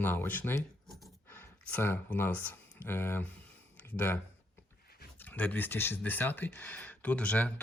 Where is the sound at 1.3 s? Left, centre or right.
Left.